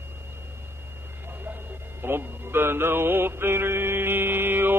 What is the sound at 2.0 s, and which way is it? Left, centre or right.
Mantra, right.